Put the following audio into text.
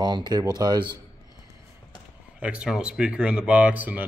Cable ties, external speaker in the box, and then